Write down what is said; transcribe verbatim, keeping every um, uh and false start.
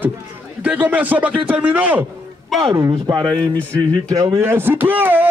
Quem começou pra quem terminou? Barulhos para M C Riquelme S P.